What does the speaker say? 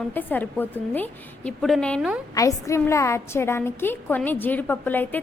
ఉంటే సరిపోతుంది. ఇప్పుడు నేను ఐస్ క్రీమ్లో యాడ్ చేయడానికి కొన్ని జీడిపప్పులు అయితే